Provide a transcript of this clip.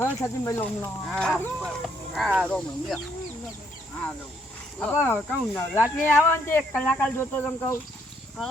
હા સચિનભાઈ, લોમ લો. હા, રોમ રોમ લ્યો. હા, રોમ. હવે કહું, નવરાત્રી આવે ને તે એક કલાકાર જોતો તને કહું.